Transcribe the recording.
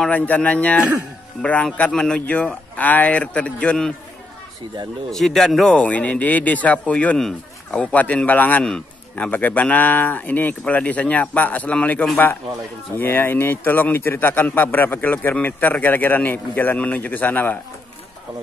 Rencananya berangkat menuju air terjun Sidando. Sidando ini di Desa Puyun, Kabupaten Balangan. Nah, bagaimana ini kepala desanya, Pak? Assalamualaikum, Pak. Waalaikumsalam. Ya, ini tolong diceritakan, Pak, berapa kilometer kira-kira nih jalan menuju ke sana, Pak? Kalau